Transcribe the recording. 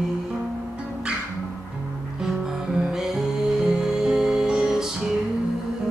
I miss you.